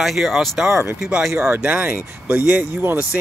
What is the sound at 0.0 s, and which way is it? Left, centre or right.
Speech, centre.